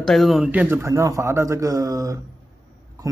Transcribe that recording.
带这种电子膨胀阀的这个。空。